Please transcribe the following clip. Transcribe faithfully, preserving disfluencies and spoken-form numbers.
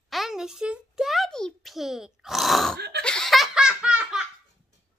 And this is Daddy Pig.